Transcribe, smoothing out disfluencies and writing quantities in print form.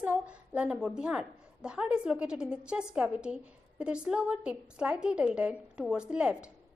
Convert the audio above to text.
Now learn about the heart. The heart is located in the chest cavity with its lower tip slightly tilted towards the left.